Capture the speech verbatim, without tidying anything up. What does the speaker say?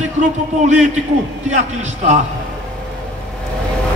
Grupo político que aqui está.